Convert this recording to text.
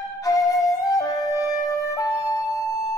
(no speech)